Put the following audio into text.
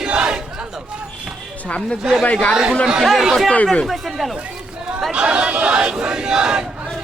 সামনে দিয়ে ভাই গাড়িগুলো ক্লিয়ার করতে হইবে। কেন?